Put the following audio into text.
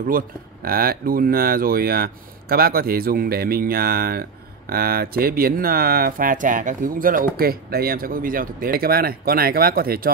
Luôn. Đấy, đun rồi các bác có thể dùng để mình chế biến, pha trà các thứ cũng rất là ok. Đây em sẽ có video thực tế đây các bác này. Con này các bác có thể cho.